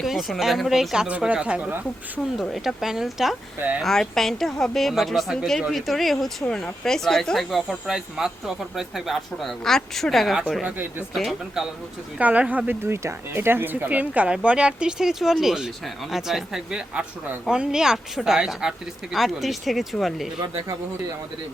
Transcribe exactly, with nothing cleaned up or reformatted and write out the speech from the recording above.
পোষণে দেখেন কত এমব্রয়ডারি কাজ করা সুন্দরভাবে কাজ করা। থাকবে, খুব সুন্দর। এটা প্যানেলটা, প্যান্ট। আর প্যান্টটা হবে বাটার ওড়নাগুলো থাকবে সিল্কের জর্জেটের। ভিতরে, হচ্ছে ওড়না। প্রাইস কত? প্রাইস থাকবে অফার প্রাইস, মাত্র অফার প্রাইস থাকবে আটশো টাকা করে। আটশো টাকা করে। আটশো টাকা এই ড্রেসটা ওকে। পাবেন। কালার হচ্ছে দুইটা। কালার হবে দুইটা। এটা হচ্ছে cream colour. Body আটত্রিশ থেকে চুয়াল্লিশ। চুয়াল্লিশ, হ্যাঁ। অনলি আচ্ছা। প্রাইস থাকবে আটশো টাকা করে। অনলি আটশো টাকা। সাইজ আটত্রিশ থেকে আটত্রিশ থেকে চুয়াল্লিশ। এবার দেখাবো হচ্ছে আমাদের এই।